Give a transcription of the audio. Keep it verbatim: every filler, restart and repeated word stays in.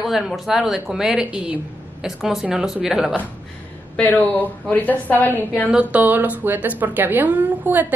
Hago de almorzar o de comer y es como si no los hubiera lavado. Pero ahorita estaba limpiando todos los juguetes porque había un juguete.